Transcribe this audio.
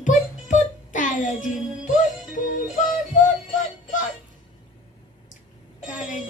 Put put tala jin put put put put put put. Tala.